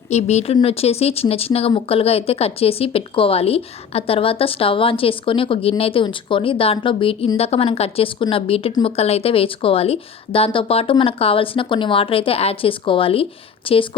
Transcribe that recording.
ఈ బీట్రూట్ని వచ్చేసి చిన్న చిన్నగా ముక్కలుగా అయితే కట్ చేసి పెట్టుకోవాలి. ఆ తర్వాత స్టవ్ ఆన్ చేసుకొని ఒక గిన్నె అయితే ఉంచుకొని దాంట్లో ఇందాక మనం కట్ చేసుకున్న బీట్రూట్ ముక్కలు అయితే వేసుకోవాలి. దాంతోపాటు మనకు కావాల్సిన కొన్ని వాటర్ అయితే యాడ్ చేసుకోవాలి.